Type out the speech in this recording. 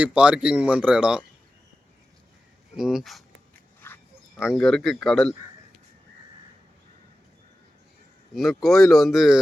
Parking பண்ணுற இடம். அங்கே இருக்கு கடல். இன்னும் கோயில் வந்து.